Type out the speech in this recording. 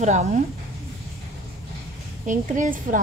From.